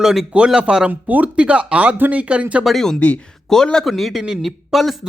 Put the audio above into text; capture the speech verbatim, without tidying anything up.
లోని కోళ్ల ఫారం పూర్తిగా ఆధునీకరించబడి ఉంది. కోళ్లకు నీటిని నిప్పల్స్.